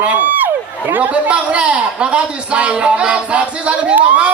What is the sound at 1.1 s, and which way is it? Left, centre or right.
A man's voice, right.